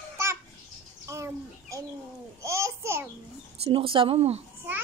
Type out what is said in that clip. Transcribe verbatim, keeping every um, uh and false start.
Tap M N S M. Sino kasama mo?